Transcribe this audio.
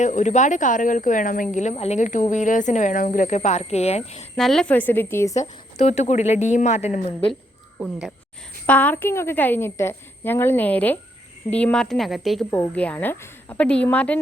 ഒരുപാട് കാറുകൾക്ക് വേണമെങ്കിലും അല്ലെങ്കിൽ ടൂ വീലേഴ്സിന് വേണമെങ്കിലൊക്കെ പാർക്ക് ചെയ്യാൻ നല്ല ഫെസിലിറ്റീസ് തൂത്തുക്കുടിയിലെ ഡിമാർട്ടിന് മുൻപിൽ ഉണ്ട്. പാർക്കിംഗ് ഒക്കെ കഴിഞ്ഞിട്ട് ഞങ്ങൾ നേരെ ഡിമാർട്ടിനകത്തേക്ക് പോവുകയാണ്. അപ്പോൾ ഡിമാർട്ടിന്.